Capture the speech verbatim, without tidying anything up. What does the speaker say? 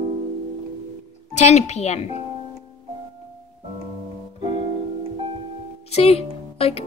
ten P M. See, like,